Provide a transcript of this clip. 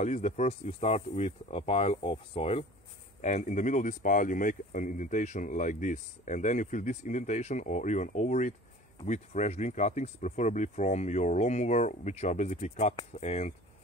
Is the first you start with a pile of soil, and in the middle of this pile you make an indentation like this, and then you fill this indentation or even over it with fresh green cuttings, preferably from your lawnmower, which are basically cut and